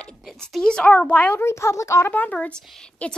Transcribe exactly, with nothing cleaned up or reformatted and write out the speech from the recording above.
These are Wild Republic Audubon birds. It's